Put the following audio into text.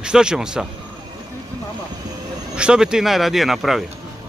Što ćemo sad? Što bi ti najradije napravio?